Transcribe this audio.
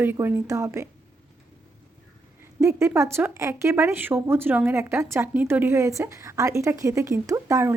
তৈরি করে নিতে হবে। দেখতেই পাচ্ছ একেবারে সবুজ রঙের একটা চাটনি তৈরি হয়েছে, আর এটা খেতে কিন্তু দারুণ।